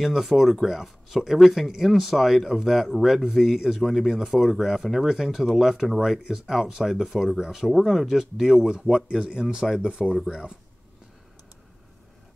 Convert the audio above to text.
In the photograph. So everything inside of that red V is going to be in the photograph, and everything to the left and right is outside the photograph. So we're going to just deal with what is inside the photograph.